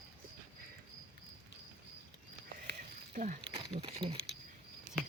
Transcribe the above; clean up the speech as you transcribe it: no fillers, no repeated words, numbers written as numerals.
Так, взагалі. Це.